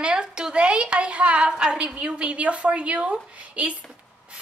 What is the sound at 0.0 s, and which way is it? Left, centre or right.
A woman's voice, centre.